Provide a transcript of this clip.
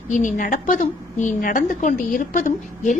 இனி நடப்பதும் நீ நடந்து கொண்டு இருப்பதும்.